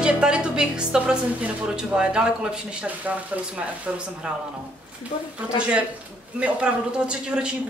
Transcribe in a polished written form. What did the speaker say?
Tady tu bych 100% doporučovala, je daleko lepší než ta kytara, na kterou jsem hrála, no. Protože my opravdu do toho třetího ročníku.